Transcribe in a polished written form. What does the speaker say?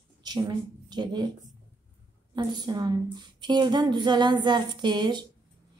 Kimi gedir. Nədir sinonim? Feildən düzələn zərfdir.